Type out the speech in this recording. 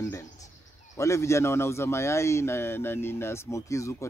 Wale vijana wanauza mayai na smokies huko.